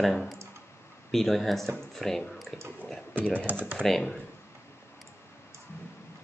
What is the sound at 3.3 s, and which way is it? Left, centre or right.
Speech, right.